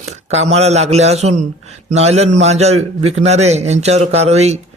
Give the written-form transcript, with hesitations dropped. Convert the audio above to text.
कामाला लागले असून नायलॉन मांजा विकणारे यांच्यावर कारवाई.